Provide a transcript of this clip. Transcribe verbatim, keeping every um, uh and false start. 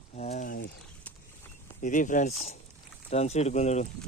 ఇది friends drum seed గుంజుడు.